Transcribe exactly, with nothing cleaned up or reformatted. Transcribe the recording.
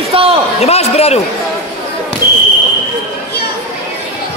Kde máš bradu?